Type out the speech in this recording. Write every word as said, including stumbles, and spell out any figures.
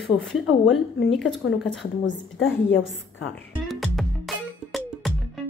في الأول مني كتكونوا كتخدموا الزبدة هي والسكر.